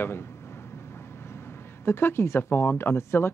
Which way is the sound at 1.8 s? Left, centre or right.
Left.